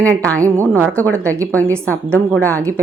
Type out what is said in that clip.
Time నొరక కూడా తగ్గిపోయింది, శబ్దం కూడా ఆగిపోయింది.